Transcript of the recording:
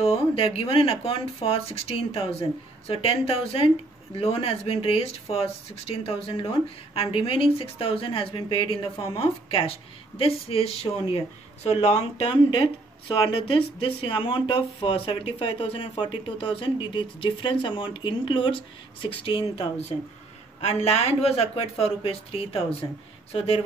So they have given an account for 16,000. So 10,000 loan has been raised for 16,000 loan and remaining 6,000 has been paid in the form of cash. This is shown here. So long term debt. So under this amount of 75,000 and 42,000, this difference amount includes 16,000. And land was acquired for rupees 3,000. So there